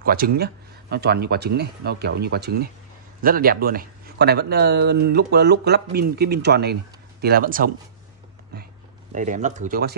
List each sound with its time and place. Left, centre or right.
0.0 s speech: right
9.1 s speech: right